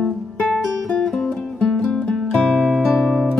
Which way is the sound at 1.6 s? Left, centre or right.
Centre.